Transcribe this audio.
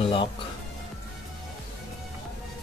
Lock.